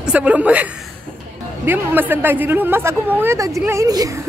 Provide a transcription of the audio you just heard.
Sebelum dia mesen takjil dulu, Mas, aku maunya takjilnya ini.